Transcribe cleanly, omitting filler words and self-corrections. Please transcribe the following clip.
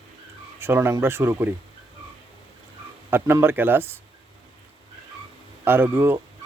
চলুন আমরা শুরু করি। 8 নম্বর ক্লাস, আরবি।